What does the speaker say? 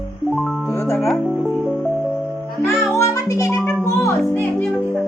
তুইও তাকা। না, ও আমার দিকে, এটা একটা পোজ। নে, তুই আমার দিকে।